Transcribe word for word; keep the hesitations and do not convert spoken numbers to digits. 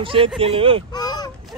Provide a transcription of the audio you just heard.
Shit,